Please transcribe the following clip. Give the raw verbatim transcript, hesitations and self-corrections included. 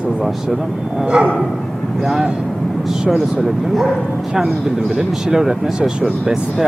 Başladım? Ee, yani şöyle söyleyebilirim. Kendim bildim bileli bir şeyler üretmeye çalışıyorum. Beste.